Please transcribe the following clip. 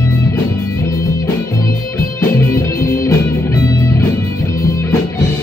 (no speech)